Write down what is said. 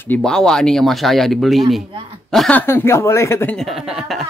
Dibawa nih sama saya, dibeli nih. Enggak boleh katanya.